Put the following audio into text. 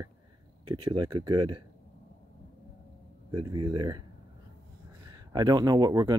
Get you like a good view there. I don't know what we're going